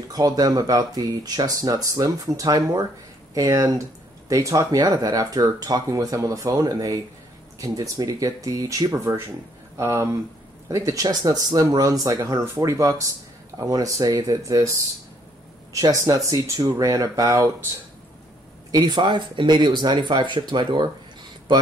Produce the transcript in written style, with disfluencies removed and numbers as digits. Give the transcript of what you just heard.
Called them about the Chestnut Slim from Timemore, and they talked me out of that after talking with them on the phone, and they convinced me to get the cheaper version. I think the Chestnut Slim runs like 140 bucks. I want to say that this Chestnut C2 ran about 85, and maybe it was 95 shipped to my door.